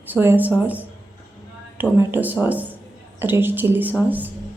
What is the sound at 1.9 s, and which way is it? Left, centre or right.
A woman's voice, centre.